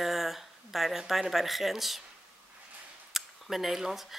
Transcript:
Bijna bij de grens met Nederland.